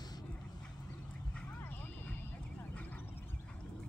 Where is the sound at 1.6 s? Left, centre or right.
Left.